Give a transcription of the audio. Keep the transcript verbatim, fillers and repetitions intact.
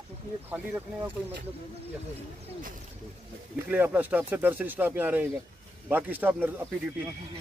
क्योंकि ये खाली रखने का कोई मतलब नहीं। निकले अपना स्टाफ से नर्सरी स्टाफ यहाँ रहेगा, बाकी स्टाफ अपनी ड्यूटी।